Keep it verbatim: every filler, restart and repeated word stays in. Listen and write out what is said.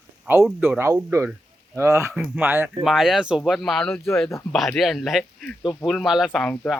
Outdoor outdoor माया माझ्यासोबत माणूस जो आहे तो भारी आणलाय, तो फुल मला सांगतोय.